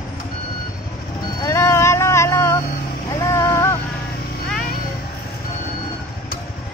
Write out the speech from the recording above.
Halo, halo, halo. Halo.